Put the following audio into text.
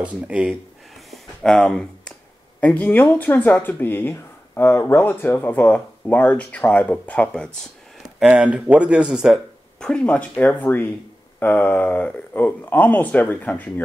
2008. And Guignol turns out to be a relative of a large tribe of puppets. And what it is is that pretty much almost every country in